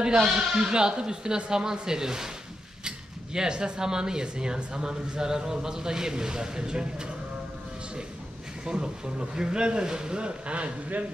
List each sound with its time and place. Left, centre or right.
0.0 s speech: centre
3.3 s speech: right
8.6 s speech: centre; by 11.1 s right